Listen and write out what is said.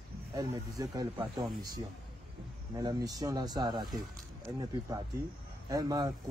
Elle me disait qu'elle partait en mission. Mais la mission là, ça a raté. Elle n'est plus partie. Elle m'a.